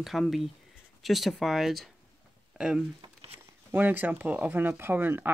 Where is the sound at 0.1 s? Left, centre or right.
Centre.